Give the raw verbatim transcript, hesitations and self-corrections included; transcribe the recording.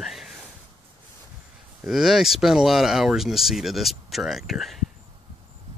I spent a lot of hours in the seat of this tractor.